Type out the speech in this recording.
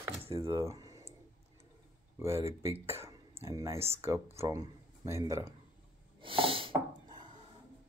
This is a very big and nice cup from Mahindra.